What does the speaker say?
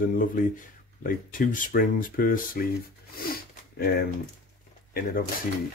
Lovely, like two springs per sleeve, and it obviously